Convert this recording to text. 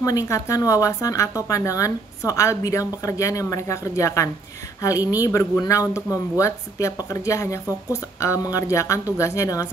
Meningkatkan wawasan atau pandangan soal bidang pekerjaan yang mereka kerjakan. Hal ini berguna untuk membuat setiap pekerja hanya fokus mengerjakan tugasnya dengan